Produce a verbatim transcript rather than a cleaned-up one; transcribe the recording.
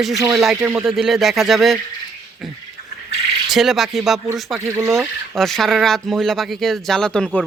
বেশি সময় লাইটের মধ্যে দিলে দেখা যাবে ছেলে পাখি বা পুরুষ পাখিগুলো সারা রাত মহিলা পাখিকে জ্বালাতন করবে।